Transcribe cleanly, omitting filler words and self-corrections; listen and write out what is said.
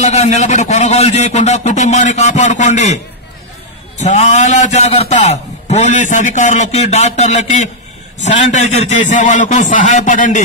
నిలబడి కొనుగోలు చేయకుండా కుటుంబాన్ని కాపాడుకోండి. చాలా జాగ్రత్త. పోలీస్ అధికారులకి, డాక్టర్లకి, శానిటైజర్ చేసే వాళ్లకు సహాయపడండి.